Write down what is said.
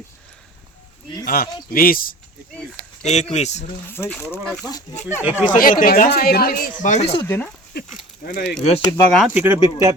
हा, 20 ते 21. 21च होते का? 22 होते ना? व्यवस्थित बघा हा, तिकडे बिबट्या.